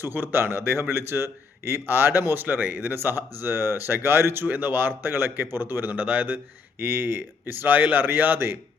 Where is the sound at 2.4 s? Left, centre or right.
Right.